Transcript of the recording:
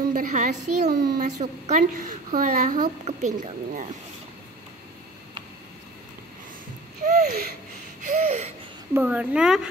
Berhasil memasukkan hula hoop ke pinggangnya. Bona.